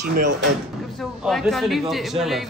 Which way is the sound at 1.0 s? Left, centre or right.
Centre.